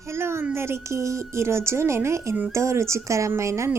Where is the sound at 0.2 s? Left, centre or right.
Right.